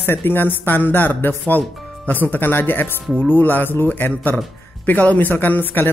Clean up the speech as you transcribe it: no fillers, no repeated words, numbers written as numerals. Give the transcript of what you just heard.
Settingan standar default, langsung tekan aja F10 lalu enter. Tapi kalau misalkan sekalian